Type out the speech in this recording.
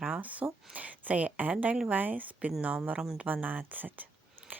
Терасу. Це є Едельвейс під номером 12.